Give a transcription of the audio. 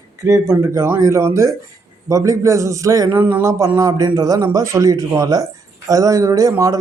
Create பண்ணிருக்கிறோம். இதில் வந்து பப்ளிக் பிளேசஸில் என்னென்னலாம் பண்ணலாம் அப்படின்றத நம்ம சொல்லிகிட்டு இருக்கோம். அதில் அதுதான் இதனுடைய மாடல்.